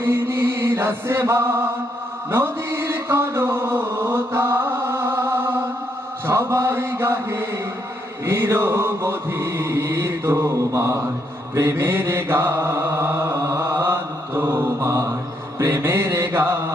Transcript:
নীল আসমান, নদীর কলতান, সবাই গাহে নিরবধি তোমার প্রেমের গান, তোমার প্রেমের গান।